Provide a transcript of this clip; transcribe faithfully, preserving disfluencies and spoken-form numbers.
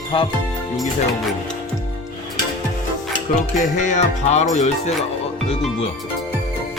탑 여기 세우고 그렇게 해야 바로 열쇠가 어, 이거 뭐야?